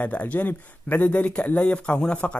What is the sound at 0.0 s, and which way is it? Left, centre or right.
Speech, left.